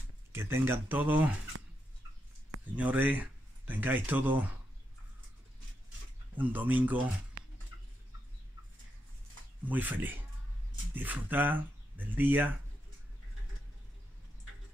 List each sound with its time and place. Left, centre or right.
0.3 s speech: centre
1.5 s a sound: right
2.7 s speech: centre
6.3 s speech: centre
9.7 s speech: centre